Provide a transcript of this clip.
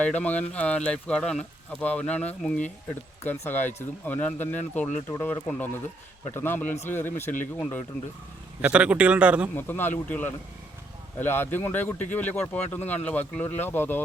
അയാളുടെ മകൻ ലൈഫ് ഗാർഡാണ്. അപ്പോൾ അവനാണ് മുങ്ങി എടുക്കാൻ സഹായിച്ചതും അവനാണ് തന്നെയാണ് തോളിലിട്ട് ഇവിടെ വരെ കൊണ്ടുവന്നത്. പെട്ടെന്ന് ആംബുലൻസിൽ കയറി മിഷനിലേക്ക് കൊണ്ടുപോയിട്ടുണ്ട്. എത്ര കുട്ടികളുണ്ടായിരുന്നു? മൊത്തം 4 കുട്ടികളാണ്. അതിൽ ആദ്യം കൊണ്ടുപോയ കുട്ടിക്ക് വലിയ കുഴപ്പമായിട്ടൊന്നും കാണില്ല. ബാക്കിയുള്ളവരെല്ലാം.